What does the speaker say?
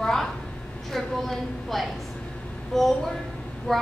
Rock, triple in place. Forward, rock.